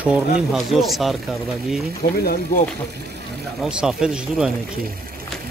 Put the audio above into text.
4,5 ҳазор сар кардагӣ. Ав сафедаш дур ане ки.